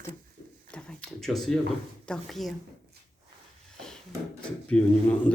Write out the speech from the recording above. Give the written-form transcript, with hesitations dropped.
Давайте. Час є, так? Так, є. Це піаніно.